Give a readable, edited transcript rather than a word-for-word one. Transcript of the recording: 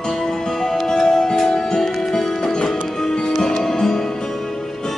(no speech)